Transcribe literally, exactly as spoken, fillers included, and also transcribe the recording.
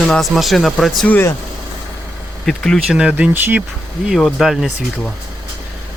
У нас машина працює, підключений один чіп і от дальнє світло.